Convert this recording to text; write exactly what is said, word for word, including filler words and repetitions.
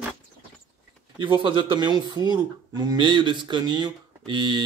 E vou fazer também um furo no meio desse caninho e